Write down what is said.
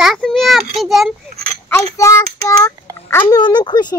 তাসমিয়া আপি যেন আইসা আজকে আমি অনেক খুশি।